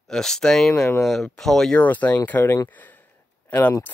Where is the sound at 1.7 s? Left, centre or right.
Centre.